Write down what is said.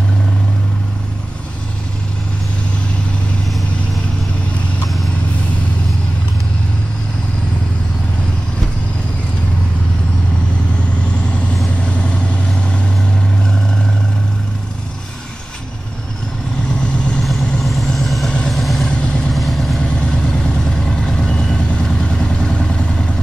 (no speech)